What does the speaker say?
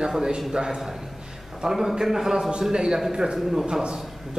ناخذ إيش؟ متوحد خارجي. طالما فكرنا خلاص وصلنا إلى فكرة انه خلاص.